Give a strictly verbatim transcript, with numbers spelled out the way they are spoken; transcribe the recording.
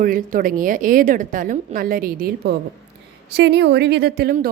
തൊഴിൽ തുടങ്ങിയ ഏതെടുത്താലും നല്ല രീതിയിൽ പോകും. ശനി ഒരു വിധത്തിലും.